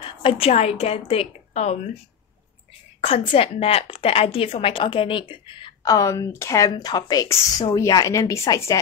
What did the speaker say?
A gigantic concept map that I did for my organic chem topics. So yeah, and then besides that,